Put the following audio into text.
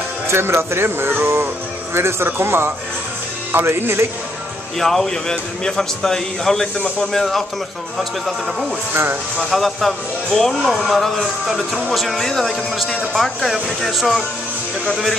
2 af 3 og virðist vera að koma alveg inn í leikinn. Já, mér fannst þetta í hálfleik þegar maður fór með 8 mörk, þá fannst mér þetta aldrei vera búið. Nei. Maður hafði alltaf von og maður hafði alltaf alveg trú á sínu liði að það getur maður stigið tilbaka, jafn mikið eins og ég gat verið.